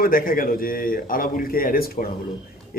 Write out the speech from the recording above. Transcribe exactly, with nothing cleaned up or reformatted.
দেখা গেল যে আরাবুলকে অ্যারেস্ট করা হলো।